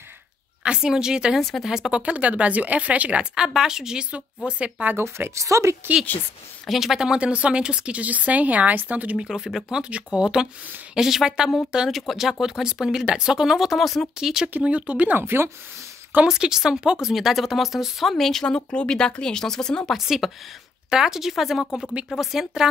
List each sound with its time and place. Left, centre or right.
0.7 s speech: centre
2.0 s speech: right
3.3 s speech: centre
4.9 s a woman's voice: right
6.7 s speech: centre
7.2 s speech: right
9.3 s speech: centre
11.0 s speech: centre
14.2 s speech: centre
14.6 s speech: right
15.0 s speech: right
16.3 s speech: centre
18.4 s speech: centre
19.9 s speech: centre